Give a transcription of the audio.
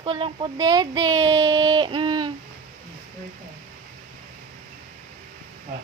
Ko lang po, dede.